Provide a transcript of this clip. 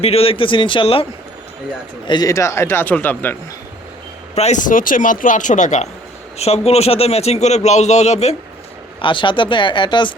Video দেখতেছেন ইনশাল্লাহ। এই যে এটা আঁচলটা আপনার। প্রাইস হচ্ছে মাত্র 800 টাকা। সবগুলোর সাথে ম্যাচিং করে ব্লাউজ দেওয়া যাবে, আর সাথে আপনি অ্যাটাচ।